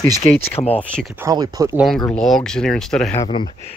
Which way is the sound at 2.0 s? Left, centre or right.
Centre.